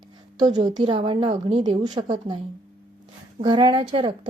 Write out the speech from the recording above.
तो ज्योतिरावांना अग्नी देऊ शकत नाही. घराण्याच्या रक्त.